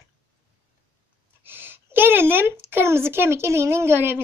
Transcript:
Gelelim kırmızı kemik iliğinin görevine.